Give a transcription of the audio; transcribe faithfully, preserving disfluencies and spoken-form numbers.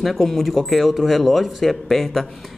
né, como de qualquer outro relógio, você aperta.